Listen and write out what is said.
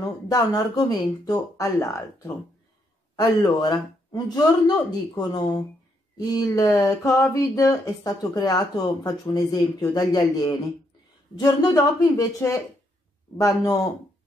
Da un argomento all'altro. Allora, un giorno dicono il Covid è stato creato, faccio un esempio, dagli alieni. Il giorno dopo invece vanno